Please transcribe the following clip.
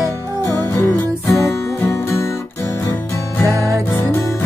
を伏せて。懐。